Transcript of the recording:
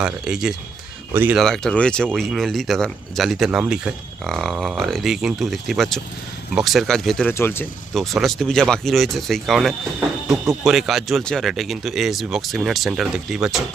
আর এই যে ওদিকে দাদা একটা রয়েছে, ওই মেনলি দাদা জালিতে নাম লিখায়। আর এদিকে কিন্তু দেখতেই পাচ্ছ বক্সের কাজ ভেতরে চলছে। তো সরস্বতী পূজা বাকি রয়েছে, সেই কারণে টুকটুক করে কাজ চলছে। আর এটা কিন্তু ASB box cabinet centre দেখতেই পাচ্ছ।